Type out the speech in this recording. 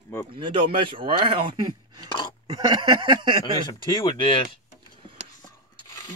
It don't mess around. I need some tea with this.